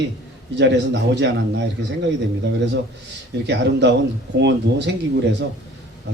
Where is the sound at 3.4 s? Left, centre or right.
Right.